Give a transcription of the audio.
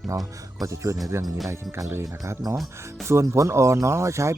เนาะก็จะช่วยในเรื่องนี้ได้เช่นกันเลยนะครับเนาะส่วนผลอ่อนเนาะใช้